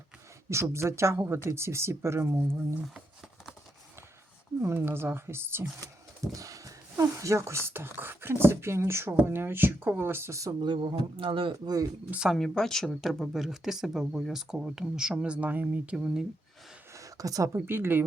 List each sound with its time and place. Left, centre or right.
0.5 s speech: right
4.6 s speech: right
6.3 s speech: right
10.6 s speech: right
12.3 s speech: centre
16.9 s a sound: right
17.7 s speech: right